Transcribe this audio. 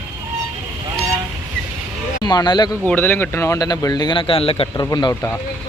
മണലൊക്കെ കൂടുതലും കിട്ടണോണ്ട് തന്നെ ബിൽഡിങ്ങിനൊക്കെ നല്ല കെട്ടുറപ്പുണ്ടാവും കേട്ടോ.